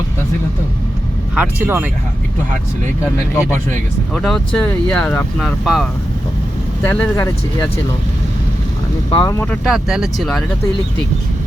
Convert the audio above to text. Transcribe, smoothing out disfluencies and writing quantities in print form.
ছিল তো। হার্ড ছিল অনেক। হ্যাঁ, একটু হার্ড ছিল, এই কারণে একটু অভ্যাস হয়ে গেছে। ওটা হচ্ছে ইয়ার আপনার পাওয়ার তেলের গাড়ি ইয়া ছিল, মানে পাওয়ার মোটরটা তেলের ছিল, আর এটা তো ইলেকট্রিক।